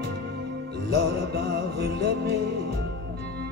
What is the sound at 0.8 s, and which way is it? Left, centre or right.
Music, right.